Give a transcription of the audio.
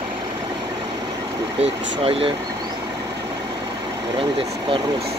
Big trailer, grandes carros.